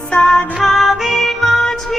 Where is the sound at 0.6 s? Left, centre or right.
Centre.